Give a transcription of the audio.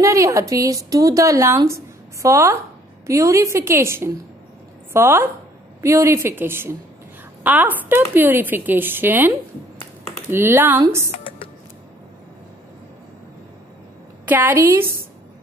Arteries to the lungs for purification. For purification. After purification, lungs carries